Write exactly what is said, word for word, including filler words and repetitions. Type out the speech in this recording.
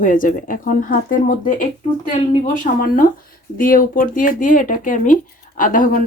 হয়ে যাবে। এখন হাতের মধ্যে একটু তেল নিব সামান্য, দিয়ে উপর দিয়ে দিয়ে এটাকে আমি আধা ঘন্টা।